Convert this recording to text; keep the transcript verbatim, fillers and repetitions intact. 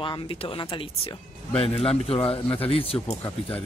Ambito natalizio? Beh, nell'ambito natalizio può capitare.